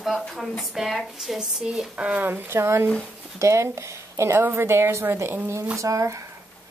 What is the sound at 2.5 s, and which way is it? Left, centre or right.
Speech, right.